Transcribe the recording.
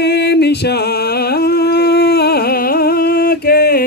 निशा के।